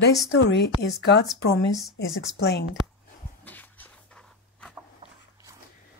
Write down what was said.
Today's story is God's Promise is Explained.